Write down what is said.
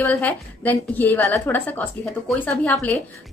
है, then ये वाला थोड़ा सा कॉस्टली है। तो कोई सा भी आप ले।